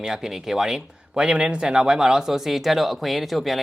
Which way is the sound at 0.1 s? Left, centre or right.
Centre.